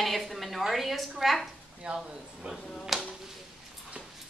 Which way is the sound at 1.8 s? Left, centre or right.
Right.